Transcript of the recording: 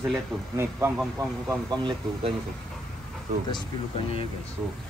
Bisa lihat tuh. Nih, pam, pam, pam, pam, pam, lihat tuh lukanya tuh. Tuh. Kita spill lukanya ya, guys. Tuh.